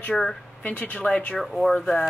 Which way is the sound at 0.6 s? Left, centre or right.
Left.